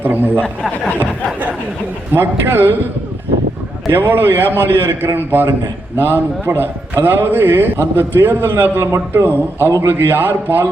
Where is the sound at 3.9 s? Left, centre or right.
Right.